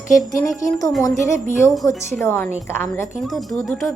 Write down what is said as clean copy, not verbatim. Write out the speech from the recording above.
আজকের দিনে কিন্তু মন্দিরে বিয়েও হচ্ছিল অনেক। আমরা কিন্তু দুটো।